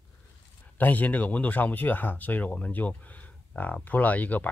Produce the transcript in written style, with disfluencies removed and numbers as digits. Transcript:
担心这个温度上不去哈，所以说我们就铺了一个白。